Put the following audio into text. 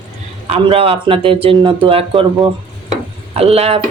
আমরাও আপনাদের জন্য দোয়া করব। আল্লাহ।